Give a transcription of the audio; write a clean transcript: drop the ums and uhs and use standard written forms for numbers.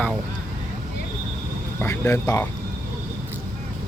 ไปเดินต่อ